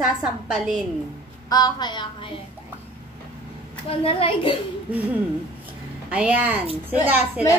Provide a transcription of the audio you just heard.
Sasampalin. Okay. Manalay. Ayan, sila.